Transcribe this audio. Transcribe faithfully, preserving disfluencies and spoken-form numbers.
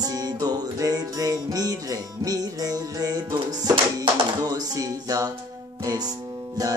Si, do, re, re, mi, re, mi, re, re, do, si, do, si, la, es, la.